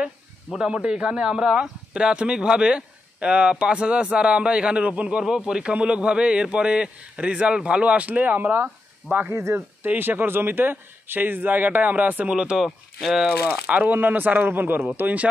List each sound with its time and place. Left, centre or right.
0.5 s a man's voice: centre; by 8.5 s right
9.3 s speech: right
9.8 s a man's voice: right; by 12.5 s centre
12.5 s speech: centre
13.5 s a man's voice: right